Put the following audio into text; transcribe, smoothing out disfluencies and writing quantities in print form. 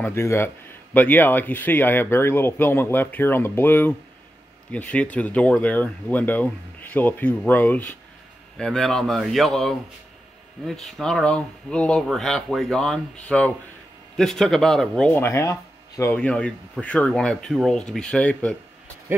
To do that. But yeah, like you see, I have very little filament left here on the blue. You can see it through the door there, the window. Still a few rows. And then on the yellow, it's, I don't know, a little over halfway gone. So this took about a roll and a half. So, you know, for sure you want to have two rolls to be safe. But